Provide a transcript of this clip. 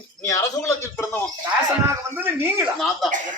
நீ அரசகுலத்தில் பிறந்தவன். தாசனாக வந்தது நீங்களா? நான் தான்.